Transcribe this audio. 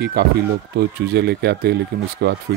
काफ़ी लोग तो चूजे लेके आते हैं, लेकिन उसके बाद फिर।